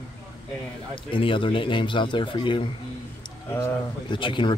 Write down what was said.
Any other nicknames out there for you that you can